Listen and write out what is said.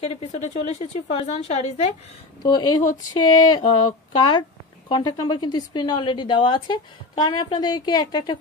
এপিসোডে চলে এসেছি ফারজান শাড়িজে। তো এই হচ্ছে card, contact number কিন্তু স্ক্রিনে অলরেডি দেওয়া আছে। তো আমি আপনাদেরকে একটা একটা